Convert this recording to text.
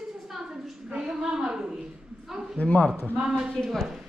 E mama lui. E martor. Mama tsi loat.